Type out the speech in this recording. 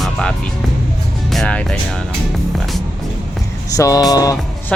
Mga papi. Yan, nakita nyo ano. Diba? So, sa